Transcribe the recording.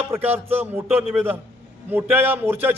प्रकारचं मोठं निवेदन मोठ्या या मोर्चाच्या.